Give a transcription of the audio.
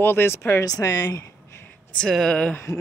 Call this person to